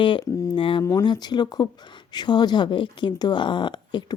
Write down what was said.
মনে হচ্ছিল খুব সহজ হবে, কিন্তু একটু।